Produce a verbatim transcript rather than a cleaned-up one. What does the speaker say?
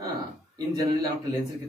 হ্যাঁ, in general আমার একটা লেন্সের ক্ষেত্রে।